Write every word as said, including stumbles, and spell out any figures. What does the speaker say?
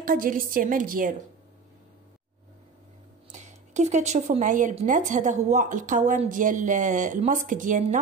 ديال الاستعمال ديالو. كيف كتشوفوا معايا البنات، هذا هو القوام ديال الماسك ديالنا.